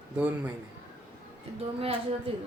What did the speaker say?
2 महिने. ते 2 महिने असे जातील.